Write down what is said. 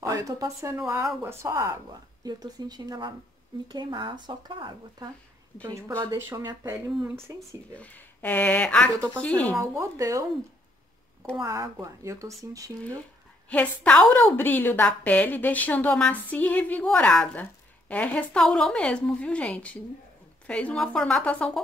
Ó, eu tô passando água, só água. E eu tô sentindo ela me queimar só com a água, tá? Então, tipo, ela deixou minha pele muito sensível. É, Eu tô passando um algodão com água e eu tô sentindo... Restaura o brilho da pele, deixando-a macia e revigorada. É, restaurou mesmo, viu, gente? Fez uma formatação